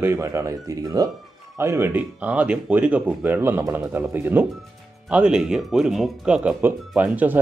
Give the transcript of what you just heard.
ായിട്ടാണ് എത്തിയിരിക്കുന്നത്. അതിനുവേണ്ടി ആദ്യം ഒരു കപ്പ് വെള്ളം നമ്മളങ്ങ് തിളപ്പിക്കുന്നു. അതിലേക്ക് ഒരു 3/4 കപ്പ് പഞ്ചസാര.